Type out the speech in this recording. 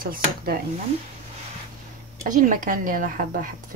تلصق دائما. اجي المكان اللي أنا حابة أحط.